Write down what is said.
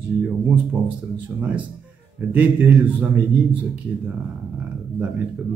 De alguns povos tradicionais, dentre eles os ameríndios aqui da América do